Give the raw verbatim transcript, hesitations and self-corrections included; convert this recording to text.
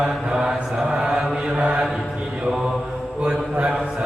ทาสาวิราอิทิโยพุทธัสสะ.